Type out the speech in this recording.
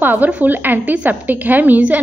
Powerful anti septic है, means.